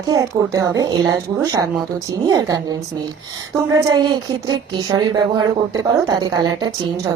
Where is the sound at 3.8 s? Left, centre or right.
Centre.